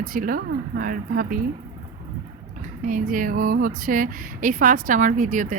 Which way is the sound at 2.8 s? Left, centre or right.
Right.